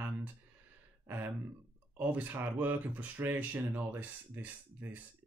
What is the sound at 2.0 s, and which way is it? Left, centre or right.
Speech, right.